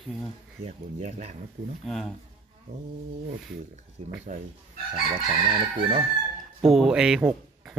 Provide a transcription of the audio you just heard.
แยกบนแยกล่างนะปู่เนาะ โอ้ ถืกสิมาซอยสร้างวัดสร้างวานะปู่เนาะ ปู่ ไอ้